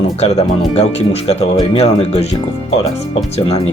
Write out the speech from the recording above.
Kardamonu, gałki muszkatołowej, mielonych goździków oraz opcjonalnie